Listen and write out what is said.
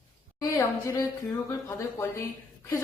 양질의 교육을 받을 권리,